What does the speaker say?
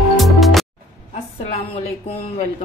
अस्सलामुअलैकुम, welcome.